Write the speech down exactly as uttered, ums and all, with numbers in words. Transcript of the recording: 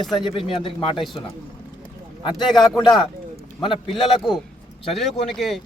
చేస్తా అని చెప్పేసి మీ అందరికీ మాట ఇస్తున్నా. అంతేకాకుండా మన పిల్లలకు చదువుకోనికి.